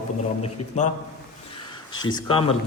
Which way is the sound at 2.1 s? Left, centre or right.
Centre.